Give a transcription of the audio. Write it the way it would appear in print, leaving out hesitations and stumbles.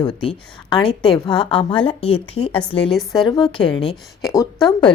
होती आणि तेव्हा आम्हाला येथे असलेले सर्व खेळणे हे उत्तम.